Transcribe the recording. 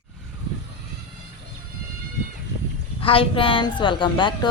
Hi friends, welcome back to